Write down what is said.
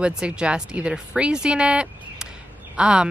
Would suggest either freezing it.